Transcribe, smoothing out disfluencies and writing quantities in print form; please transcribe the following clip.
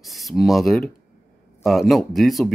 Smothered. No, these will be.